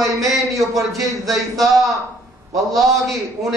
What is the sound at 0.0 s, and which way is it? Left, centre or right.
Speech, right.